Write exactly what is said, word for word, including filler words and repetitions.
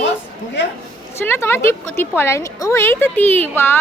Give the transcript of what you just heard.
শোনা, তোমার টিপ টিপ পলায়নি। ও, এই তো টিপ।